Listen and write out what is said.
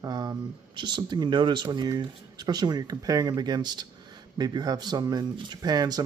Just something you notice when you, especially when you're comparing them against, maybe you have some in Japan, some